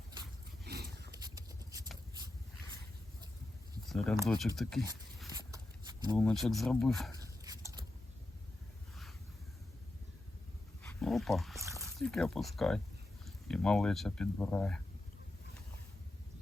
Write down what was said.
Це рядочок такий. Луночок зробив. Опа, тільки опускай. І малеча підбирає.